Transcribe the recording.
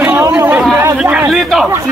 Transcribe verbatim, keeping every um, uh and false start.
Carlito.